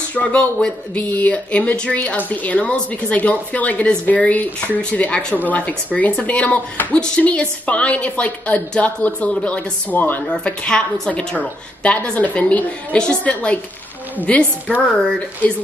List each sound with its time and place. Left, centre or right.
0.1 s speech: centre
10.3 s speech: centre